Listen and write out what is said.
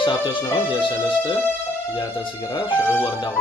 ክሳብ ተጽንዖ እዚኣ ሰለስተ፣ እዚኣ ተስግራ፣ ሽዑ ወርዳ።